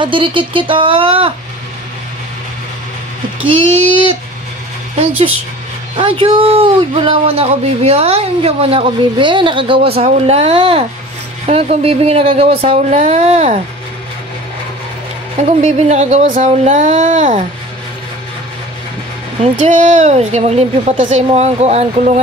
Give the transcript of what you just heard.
Diri kit-kit ah. Kit. Ay, Diyos. Ay, Diyos. Bulawan ako, bibi. Ay, andiyan mo na ako, bibi. Nakagawa sa hula. Ang akong bibi nga nakagawa sa hula. Ang akong bibi nakagawa sa hula. Ay, Diyos. Kaya maglimpyo pa ta sa imuhang kuan kulungan.